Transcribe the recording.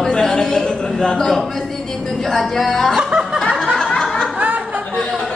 Apa yang anda kata terhadap Mesti ditunjuk aja.